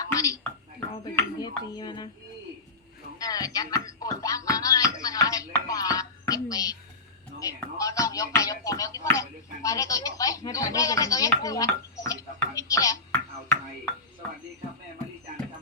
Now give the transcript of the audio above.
มาดิ เราไปกินKFC มานะ เออจันมันโอนตังมาให้มันว่าให้ป่าเก็บไป เอาน้องยกไปยกของแมวกินมาเลยไปได้ตัวเย็นไป ให้ ดูได้ได้ตัวเย็นไป นี่แหละ เอาชัยสวัสดีครับแม่มะลิจันทร์ครับ